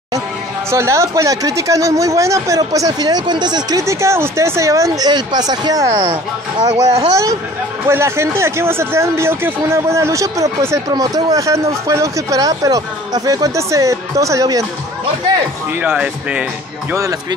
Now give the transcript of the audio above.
Soldado, pues la crítica no es muy buena, pero pues al final de cuentas es crítica. Ustedes se llevan el pasaje a Guadalajara. Pues la gente de aquí en Mazatlán vio que fue una buena lucha, pero pues el promotor de Guadalajara no fue lo que esperaba, pero al final de cuentas todo salió bien. ¿Por qué? Mira, yo de las críticas.